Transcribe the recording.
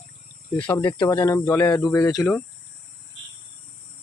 সব দেখতে পাচ্ছেন জলে ডুবে গেছিলো।